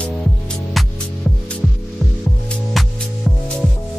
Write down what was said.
(no speech)